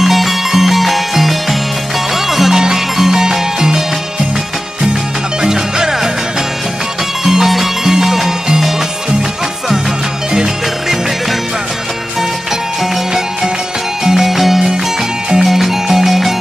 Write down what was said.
Vamos a Chuy, a Pachangara, con sentimiento, Rocío Mendoza, el terrible del arpa.